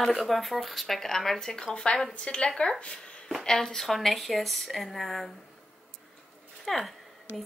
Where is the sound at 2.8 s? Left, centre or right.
Left.